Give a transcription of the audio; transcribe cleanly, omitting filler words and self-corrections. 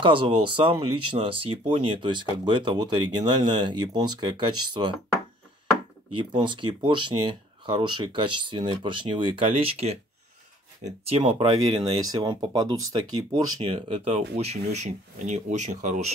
Заказывал сам лично с Японии, то есть как бы это вот оригинальное японское качество, японские поршни, хорошие качественные поршневые колечки. Тема проверена, если вам попадутся такие поршни, это очень-очень, они очень хорошие.